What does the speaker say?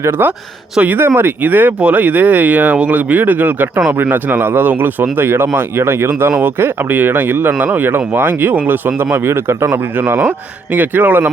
தான். ஸோ இதே மாதிரி இதே போல் இதே உங்களுக்கு வீடுகள் கட்டணும் அப்படின்னாச்சுனாலும், அதாவது உங்களுக்கு சொந்த இடம் இருந்தாலும் ஓகே, அப்படி இடம் இல்லைன்னாலும் இடம் வாங்கி உங்களுக்கு சொந்தமாக வீடு கட்டணும் அப்படின்னு சொன்னாலும் நீங்கள் கீழே உள்ள